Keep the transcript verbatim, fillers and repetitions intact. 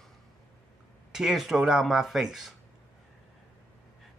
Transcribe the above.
Tears strode down my face.